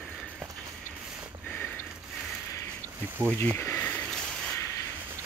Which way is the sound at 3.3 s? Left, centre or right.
Left.